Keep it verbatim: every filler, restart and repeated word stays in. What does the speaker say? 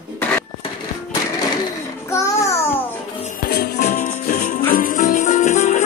Go.